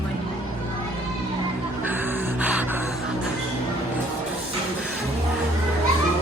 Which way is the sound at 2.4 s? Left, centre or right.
Centre.